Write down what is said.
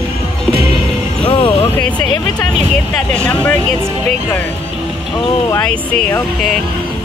Oh, okay. So every time you get that, the number gets bigger. Oh, I see. Okay.